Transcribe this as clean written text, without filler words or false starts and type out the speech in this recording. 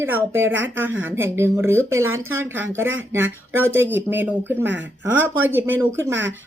เราไปร้านอาหารแห่งหนึ่งหรือไปร้านข้างทางก็ได้นะ เราจะหยิบเมนูขึ้นมาอ๋อพอหยิบเมนูขึ้นมา